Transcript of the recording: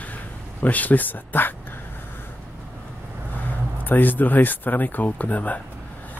Vešli se, tak. A tady z druhé strany koukneme.